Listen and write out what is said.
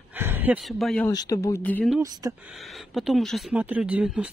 Я все боялась, что будет 90. Потом уже смотрю, 90.